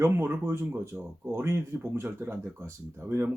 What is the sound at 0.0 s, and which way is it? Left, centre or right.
Speech, right.